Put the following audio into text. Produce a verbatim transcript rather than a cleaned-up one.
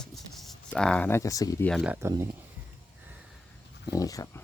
อ่าน่าจะสี่เดือนแล้วต้นนี้ นี่ครับ